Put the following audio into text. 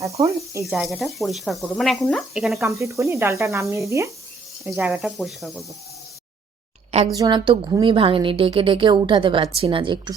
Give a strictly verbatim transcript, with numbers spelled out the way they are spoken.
এখন এই জায়গাটা পরিষ্কার করবো, মানে এখন না, এখানে কমপ্লিট করি, ডালটা নামিয়ে দিয়ে এই জায়গাটা পরিষ্কার করবো। একজনের তো ঘুমই ভাঙেনি, ডেকে ডেকে উঠাতে পারছি না যে একটু।